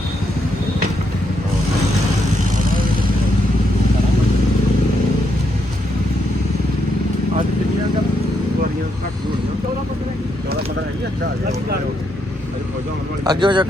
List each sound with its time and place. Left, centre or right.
2.4 s vehicle: right
13.2 s a man's voice: centre